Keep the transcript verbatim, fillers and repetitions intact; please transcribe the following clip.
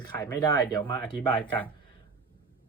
ขายไม่ได้เดี๋ยวมาอธิบายกัน